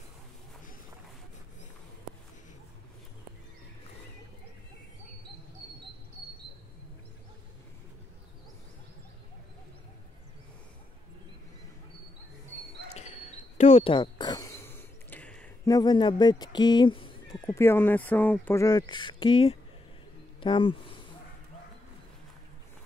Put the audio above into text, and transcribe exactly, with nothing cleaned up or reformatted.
Tu tak. Nowe nabytki pokupione są, porzeczki. Tam.